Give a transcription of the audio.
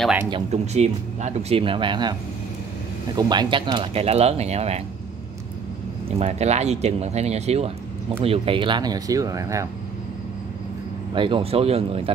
Các bạn dòng trung sim, lá trung sim nè các bạn thấy không? Nó cũng bản chất nó là cây lá lớn này nha các bạn. Nhưng mà cái lá dưới chân bạn thấy nó nhỏ xíu à, mốt nó vô cây cái lá nó nhỏ xíu rồi bạn thấy không? Vậy có một số người ta.